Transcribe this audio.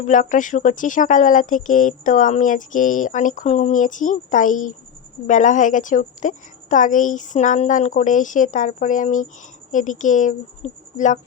ব্লগটা শুরু করছি সকালবেলা থেকে। তো আমি আজকে অনেকক্ষণ ঘুমিয়েছি, তাই বেলা হয়ে গেছে উঠতে। তো আগেই স্নান দান করে এসে তারপরে আমি এদিকে ব্লগ।